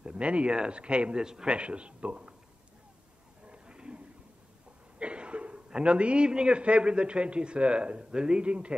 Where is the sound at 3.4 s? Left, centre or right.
Centre.